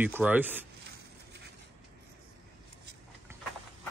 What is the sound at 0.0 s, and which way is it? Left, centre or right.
Speech, centre.